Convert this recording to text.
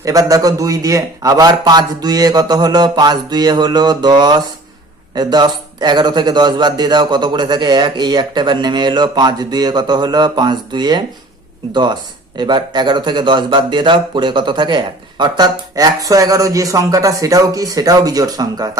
এবার দেখো 2 দিয়ে আবার 5 দুইয়ে কত হলো? 5 দুইয়ে হলো 10, 10, 11 থেকে 10 বাদ দিয়ে দাও, কত পড়ে থাকে? 1। এই একটা এবার নেমে এলো, 5 দুইয়ে কত হলো? 5 দুইয়ে 10। এবার 11 থেকে 10 বাদ দিয়ে দাও, পড়ে কত থাকে? 1। অর্থাৎ 111 যে সংখ্যাটা সেটাও কি? সেটাও বিজোড় সংখ্যা।